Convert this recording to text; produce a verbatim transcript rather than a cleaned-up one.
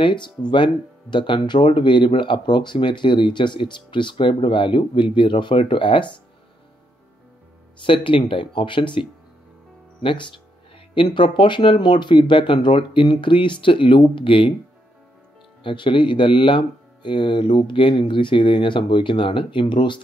When the controlled variable approximately reaches its prescribed value will be referred to as settling time, option C. Next, in proportional mode feedback control, increased loop gain, actually ഇതെല്ലാം loop gain increase ചെയ്ത് കഴിഞ്ഞാൽ സംഭവിക്കുന്നതാണ്, improves.